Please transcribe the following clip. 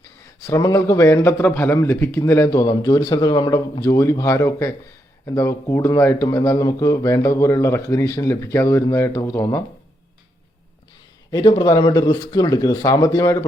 ശ്രമങ്ങൾക്ക് വേണ്ടത്ര ഫലം ലഭിക്കുന്നില്ല എന്ന് തോന്നാം. ജോലി സ്ഥലത്തൊക്കെ നമ്മുടെ ജോലി ഭാരമൊക്കെ കൂടുന്നതായിട്ടും എന്നാൽ നമുക്ക് വേണ്ടതുപോലെയുള്ള റെക്കഗ്നീഷൻ ലഭിക്കാതെ വരുന്നതായിട്ട് നമുക്ക് തോന്നാം. ഏറ്റവും പ്രധാനമായിട്ട് റിസ്കുകൾ എടുക്കരുത്. സാമ്പത്തികമായിട്ട്.